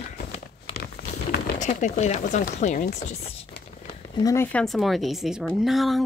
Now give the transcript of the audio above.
Technically that was on clearance, just, and then I found some more of these. These were not on